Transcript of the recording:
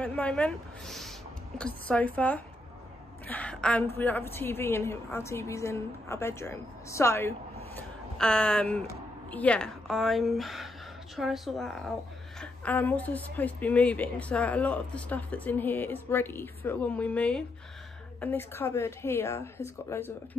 At the moment because the sofa, and we don't have a TV in here. Our TV's in our bedroom. So yeah, I'm trying to sort that out, and I'm also supposed to be moving, so a lot of the stuff that's in here is ready for when we move. And this cupboard here has got loads of